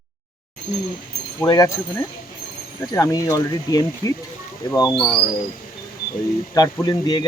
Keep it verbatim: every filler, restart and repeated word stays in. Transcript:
কি পড়ে গেছে ওখানে, ঠিক আছে। আমি already DM kit এবং আহ, ওই টারপুলিন দিয়ে।